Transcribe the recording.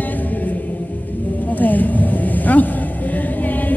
Okay. Oh.